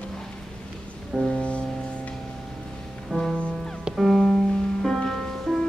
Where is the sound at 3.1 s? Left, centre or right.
Centre.